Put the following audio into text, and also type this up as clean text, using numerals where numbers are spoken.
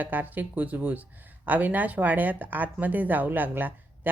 प्रकारची कुजबूज. अविनाश वाड्यात आतमध्ये जाऊ लागला.